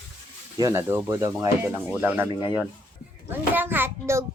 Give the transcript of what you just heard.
Yun, adobo daw mga idol ang ulam namin ngayon. Unsang hotdog?